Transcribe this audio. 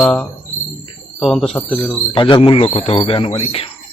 তদন্ত স্বার্থে বেরোবে। বাজার মূল্য কত হবে আনুমানিক?